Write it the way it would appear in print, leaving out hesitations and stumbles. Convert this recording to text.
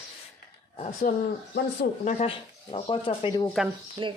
ส่วนวันศุกร์นะคะ เราก็จะไปดูกันเลข